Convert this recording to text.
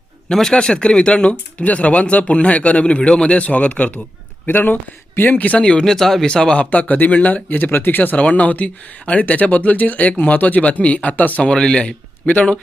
नमस्कार शेतकरी मित्रांनो, तुमच्या सर्वांचं पुन्हा एका नवीन व्हिडिओमध्ये स्वागत करतो. मित्रांनो, PM किसान योजनेचा 20वा हप्ता कधी मिळणार याची प्रतीक्षा सर्वांना होती आणि त्याच्याबद्दलचीच एक महत्त्वाची बातमी आत्ताच समोर आलेली आहे. मित्रांनो.